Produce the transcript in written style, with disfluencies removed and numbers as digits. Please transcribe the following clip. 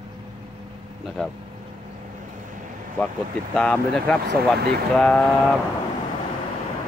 นะครับ ฝากกดติดตามด้วยนะครับ สวัสดีครับ